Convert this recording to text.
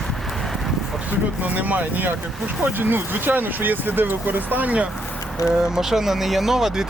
Абсолютно немає ніяких пошкоджень. Ну, звичайно, що є сліди використання. Машина не є нова.